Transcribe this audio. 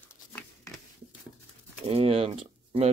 And